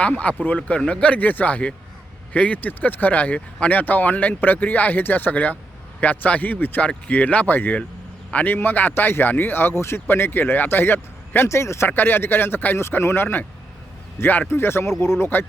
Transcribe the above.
काम अप्रुव्हल करणं गरजेचं आहे, हेही तितकंच खरं आहे. आणि आता ऑनलाईन प्रक्रिया आहे त्या सगळ्या, ह्याचाही विचार केला पाहिजे. आणि मग आता ह्यांनी अघोषितपणे केलं आहे, आता ह्याच्यात ह्यांचंही सरकारी अधिकाऱ्यांचं काही नुकसान होणार नाही. जे RTOच्या समोर गुरु लोक आहेत.